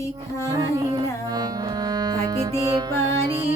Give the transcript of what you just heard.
খাইলাম, থাকিতে পারি।